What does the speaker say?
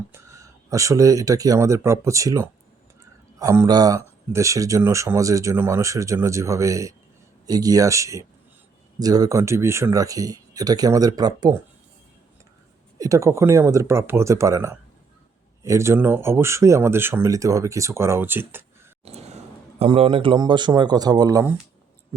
আসলে এটা কি আমাদের প্রাপ্য ছিল? আমরা দেশের জন্য, সমাজের জন্য, মানুষের জন্য যেভাবে এগিয়ে আসি, যেভাবে কন্ট্রিবিউশন রাখি, এটা কি আমাদের প্রাপ্য? এটা কখনোই আমাদের প্রাপ্য হতে পারে না। এর জন্য অবশ্যই আমাদের সম্মিলিতভাবে কিছু করা উচিত। আমরা অনেক লম্বা সময় কথা বললাম।